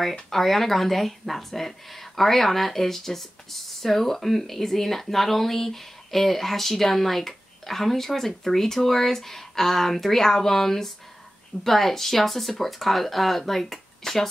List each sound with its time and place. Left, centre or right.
0.3 s speech: centre